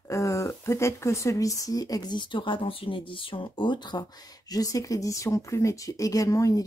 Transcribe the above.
Peut-être que celui-ci existera dans une édition autre. Je sais que l'édition Plume est également une